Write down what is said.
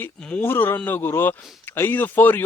3 run Guru, 5 4.